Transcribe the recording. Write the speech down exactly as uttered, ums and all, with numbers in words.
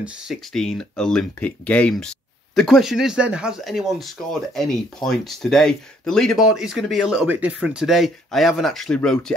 sixteen Olympic Games. The question is then, has anyone scored any points today? The leaderboard is gonna be a little bit different today. I haven't actually wrote it